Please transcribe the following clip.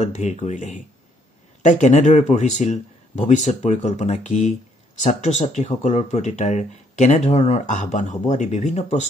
ভিৰ কৰিলেহি। তাই কেনেদৰে পঢ়িছিল, ভৱিষ্যত পৰিকল্পনা কি, ছাত্ৰ ছাত্ৰীসকলৰ প্ৰতি তাইৰ কেনেধৰণৰ আহ্বান হ'ব আদি বিভিন্ন প্ৰশ্ন।